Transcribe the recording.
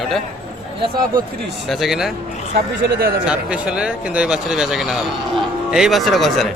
ওটা? এটা সব 32। বেচা কিনা? 26 হলে দেওয়া যাবে। 26 হলে কিন্তু এই বাচ্চাটা বেচা কিনা হবে। এই বাচ্চাটা কত?